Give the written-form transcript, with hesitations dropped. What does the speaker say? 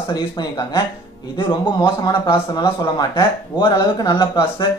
Use பண்ணியிருக்காங்க. இது ரொம்ப மோசமான ப்ராசஸர்லாம் சொல்ல மாட்டேன், ஓரளவுக்கு நல்ல ப்ராசஸர்.